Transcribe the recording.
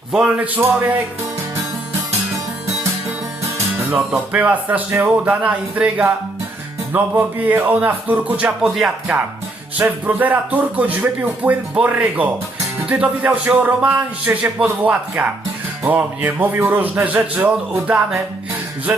Wolny człowiek. No to była strasznie udana intryga, no bo bije ona w Turkucia podjadka. Szef Brudera Turkuć wypił płyn Borygo, gdy dowiedział się o romansie się podwładka. O mnie mówił różne rzeczy on udane, że